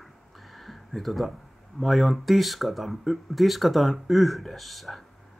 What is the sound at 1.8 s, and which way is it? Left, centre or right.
Speech, centre.